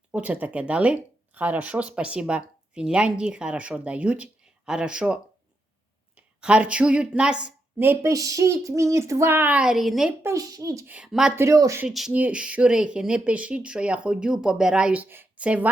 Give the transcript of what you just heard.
Оце таке дали. Хорошо, спасибо Фінляндії, хорошо дають, хорошо харчують нас. Не пишіть мені, тварі, не пишіть, матрьошечні щурихи, не пишіть, що я ходю, побираюсь. Це